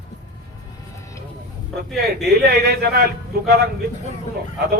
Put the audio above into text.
ಪ್ರತಿ ಡೈಲಿ ಐದೈದು ಜನ ಅಲ್ಲಿ ತೂಕದಾಗ ನಿಂತ್ಕೊಂಡ್ರು ಅಥವಾ.